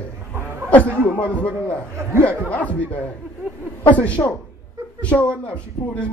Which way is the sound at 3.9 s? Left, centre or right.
Left.